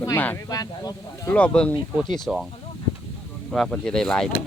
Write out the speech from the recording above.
ขึ้นมา รอเบิ่งผู้ที่สอง ว่าเพิ่นสิได้หลายปานใด